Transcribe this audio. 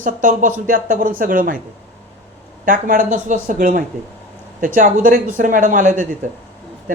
57पासून ते आत्तापर्यंत सगळं माहिती आहे. टाक मॅडमना सुद्धा सगळं माहिती आहे. त्याच्या अगोदर एक दुसऱ्या मॅडम आल्या होत्या तिथं.